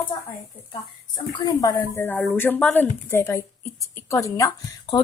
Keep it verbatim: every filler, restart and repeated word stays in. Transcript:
화장 아니 그러니까 선크림 바르는 데나 로션 바르는 데가 있, 있, 거든요.